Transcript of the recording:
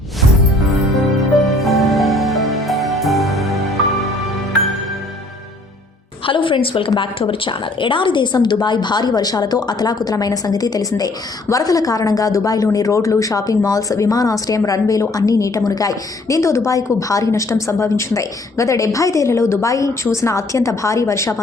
Hello friends, welcome back to our channel. ఎడారి దేశం Dubai భారీ వర్షాలతో అతలాకుతలమైన సంగతి తెలిసిందే. వరదల కారణంగా దుబాయ్లోని రోడ్లు, షాపింగ్ మాల్స్, విమానాశ్రయం, రన్వేలు అన్నీ నీట మునిగాయి. దీంతో దుబాయ్కు భారీ నష్టం సంభవించింది. గత 75 ఏళ్లలో దుబాయ్ చూసిన అత్యంత భారీ వర్షపాతం.